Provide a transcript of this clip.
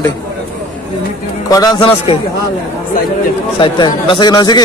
কয়টা আনছেন আজকে? 60টা। বেচা কিনা হয়েছে কি?